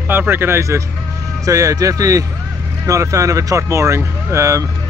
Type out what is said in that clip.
I've recognized it. So yeah, definitely not a fan of a trot mooring.